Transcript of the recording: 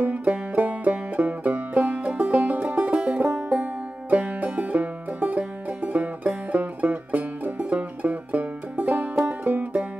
(no speech)